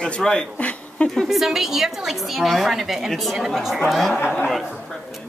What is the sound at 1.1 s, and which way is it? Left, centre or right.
A woman's voice, centre.